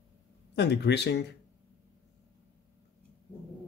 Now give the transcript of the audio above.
And decreasing.